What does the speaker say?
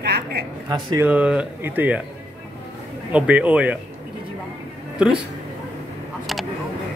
Kakek. Hasil itu ya, nge-BO ya. Jijik banget. Terus? Langsung BO.